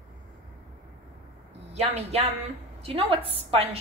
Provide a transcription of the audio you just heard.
Yummy, yum. Do you know what sponge